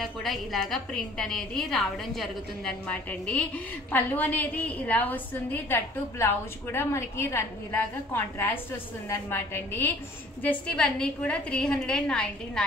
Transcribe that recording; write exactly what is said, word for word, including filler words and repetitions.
కూడా ఇలాగా ప్రింట్ అనేది రావడం జరుగుతుంది అనమాట అండి. పళ్ళు అనేది ఇలా వస్తుంది. That blouse కూడా మనకి రన్ ఇలాగా కాంట్రాస్ట్ వస్తుంది అనమాట అండి. జస్ట్ ఇవన్నీ కూడా three hundred and ninety nine.